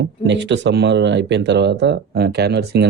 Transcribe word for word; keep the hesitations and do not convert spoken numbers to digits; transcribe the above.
Next summer అయిపోయిన తర్వాత క్యాన్వర్సింగ్.